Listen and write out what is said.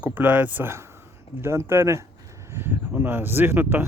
Купляється для антени, вона зігнута.